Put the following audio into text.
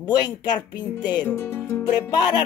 Buen carpintero, prepara.